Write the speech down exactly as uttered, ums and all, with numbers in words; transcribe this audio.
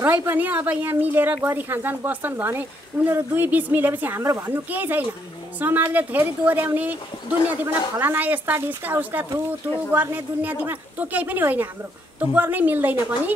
रै पनि अब यहाँ मिलेर गरी खान्छन् बस्छन् भने उनीहरू दुई बिच मिलेपछि हाम्रो भन्नु केही छैन। समाजले फेरि दोहोऱ्याउने दुनियाँमा फलाना यस्ता ढिस्का उस्का थु थु गर्ने दुनियाँमा त्यो केही पनि होइन, हाम्रो त्यो गर्नै मिल्दैन पनि।